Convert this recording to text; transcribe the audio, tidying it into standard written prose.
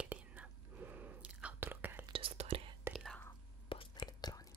LinkedIn. Outlook è il gestore della posta elettronica.